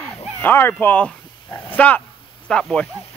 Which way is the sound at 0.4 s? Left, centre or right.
Left.